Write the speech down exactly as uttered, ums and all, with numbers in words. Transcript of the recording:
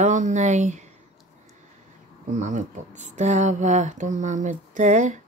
Zielonej. Tu mamy podstawa, tu mamy T.